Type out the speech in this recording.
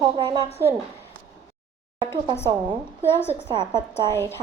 ภคได้มากขึ้น วัตถุประสงค์ เพื่อศึกษาปัจจัย